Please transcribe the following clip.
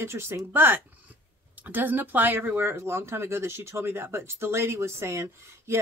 Interesting, but it doesn't apply everywhere. It was a long time ago that she told me that, but the lady was saying,